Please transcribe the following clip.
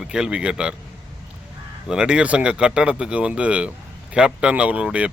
கேள்வி கேட்டார். இந்த நடிகர் சங்க கட்டடத்துக்கு வந்து கேப்டன் அவர்களுடைய